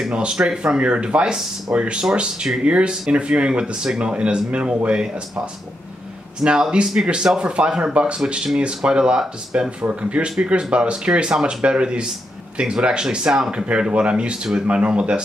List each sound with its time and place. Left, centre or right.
0.1 s speech: right